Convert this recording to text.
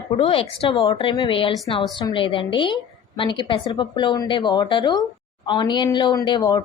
ఇప్పుడు extra water ఏమీ వేయాల్సిన అవసరం లేదండి. మనకి పెసరపప్పులో ఉండే వాటరు, ఆనియన్లో ఉండే వాటర్.